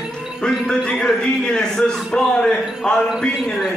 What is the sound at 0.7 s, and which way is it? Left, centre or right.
Speech, centre.